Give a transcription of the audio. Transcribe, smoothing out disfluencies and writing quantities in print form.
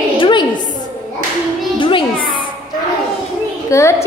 Drinks. Drinks. Good.